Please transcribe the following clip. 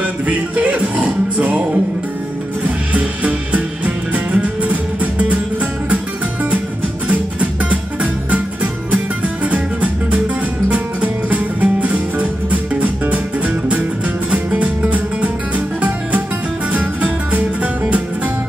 Wie Song.